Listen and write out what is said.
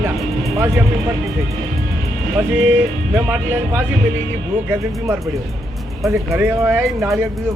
ના, પાછી અમને પડતી થઈ. પછી મેં માટલી લઈને પાછી મેલી, એ ભૂવો ઘેર બીમાર પડ્યો. પછી ઘરે આવી નાળિયેર બીજું.